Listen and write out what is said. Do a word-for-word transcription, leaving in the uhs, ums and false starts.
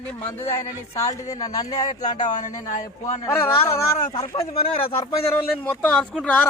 మందు తాగినని సాల్ట్ తిన్నా నన్నే ఎట్లా అంటావా అని నా పో అన్నాడు. అరే రారా రారా, సర్పంచ్ మనమే రా, సర్పంచ్ నేను మొత్తం అరుచుకుంటున్నా.